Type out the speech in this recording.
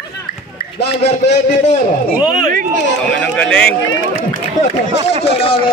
Number 24. Ang galing.